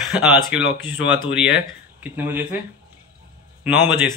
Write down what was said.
आज के व्लॉग की शुरुआत हो रही है कितने बजे से? 9 बजे से।